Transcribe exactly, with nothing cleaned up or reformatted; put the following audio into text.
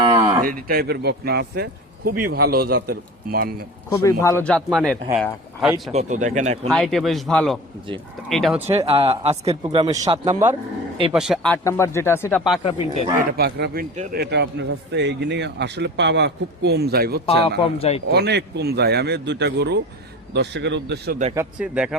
Ready টাইপের বকনা আছে, খুবই ভালো জাতের মান, খুবই ভালো জাতমানের। হ্যাঁ, হাইট আচ্ছা। কত দেখেন এখন, হাইটে বেশ ভালো। জি। এটা হচ্ছে আহ, আজকের প্রোগ্রামের সাত নাম্বার। এই পাশে আট নাম্বার যেটা আছে এটা পাকড়া প্রিন্টের। এটা পাকড়া প্রিন্টের। এটা আপনার কাছে এইগুলি আসলে পাওয়া খুব কম যায়, বুঝছেন? পাওয়া কম যায় একটু। অনেক কম যায়। আমি দুইটা গরু দর্শকের উদ্দেশ্য দেখাচ্ছি, দেখা।